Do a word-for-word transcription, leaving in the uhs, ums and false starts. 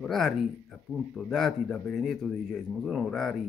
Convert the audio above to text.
Orari appunto dati da Benedetto sedicesimo sono orari.